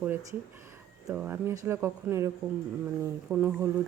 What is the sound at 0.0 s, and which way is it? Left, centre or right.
A woman's voice, centre.